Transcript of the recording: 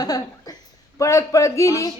पळत पळत गेली.